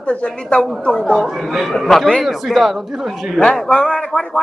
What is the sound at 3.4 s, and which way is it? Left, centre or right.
Speech, left.